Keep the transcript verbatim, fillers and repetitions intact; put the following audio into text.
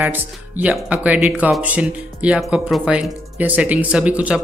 Ads या आपका edit का ऑप्शन या आपका प्रोफाइल या सेटिंग, सभी कुछ आप।